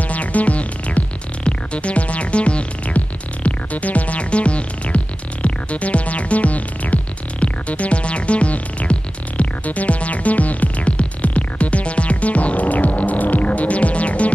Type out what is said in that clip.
(no speech)